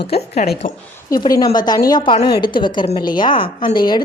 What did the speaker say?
கிடைக்கும். இப்படி நம்ம தனியாக பணம் எடுத்து வைக்கிறோம் இல்லையா, அந்த எடுத்து